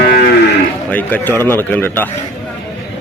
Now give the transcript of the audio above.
Bike കച്ചവടം നടക്കുന്നുണ്ട് കേട്ടാ.